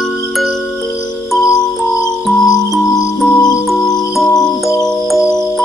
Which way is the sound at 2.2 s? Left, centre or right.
Centre.